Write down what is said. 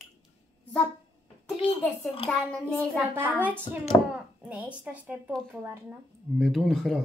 Za 30 dana, ne za Isprobavat ćemo nešto što je popularno. Medun hrast.